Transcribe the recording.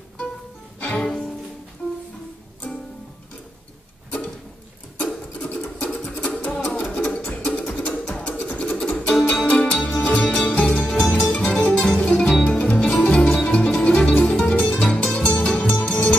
(no speech)